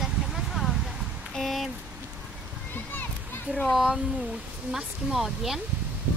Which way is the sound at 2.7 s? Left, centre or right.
Left.